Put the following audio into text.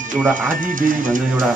एउटा आदि बेरी भनेर एउटा।